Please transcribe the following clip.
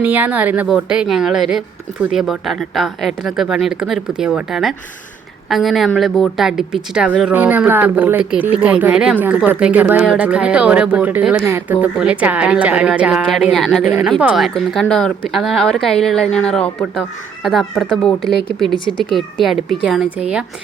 നിയ എന്ന് പറയുന്ന ബോട്ട് ഞങ്ങളൊരു പുതിയ ബോട്ടാണ് കേട്ടോ. ഏട്ടനൊക്കെ പണിയെടുക്കുന്ന ഒരു പുതിയ ബോട്ടാണ്. അങ്ങനെ നമ്മൾ ബോട്ട് അടുപ്പിച്ചിട്ട് അവർ റോപ്പിട്ട് ബോട്ട് കെട്ടിക്കഴിഞ്ഞാൽ നമുക്ക് പുറത്തേക്ക് അവിടെ ഓരോ ബോട്ടുകൾ നേരത്തെ പോലെ ചാടി ചാടി ചാടി ഞാനത് വേണം പോകാൻ. കണ്ടോ, അത് അവരുടെ കയ്യിലുള്ളതിനാണ് റോപ്പ് കേട്ടോ. അത് അപ്പുറത്തെ ബോട്ടിലേക്ക് പിടിച്ചിട്ട് കെട്ടി അടുപ്പിക്കുകയാണ് ചെയ്യുക.